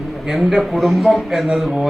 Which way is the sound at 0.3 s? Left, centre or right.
Centre.